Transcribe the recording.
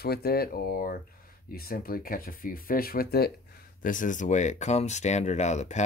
With it, or you simply catch a few fish with it. This is the way it comes, standard out of the